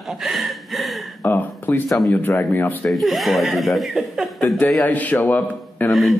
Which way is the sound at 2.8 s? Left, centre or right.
Centre.